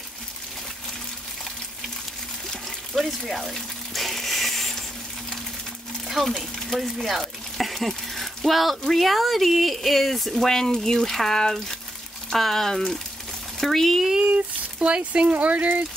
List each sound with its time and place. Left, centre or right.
2.9 s a sound: centre
6.0 s speech: centre
14.8 s speech: right